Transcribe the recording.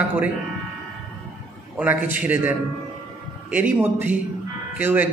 করে ওনাকে ছেড়ে দেন। এরই মধ্যে কেউ এক।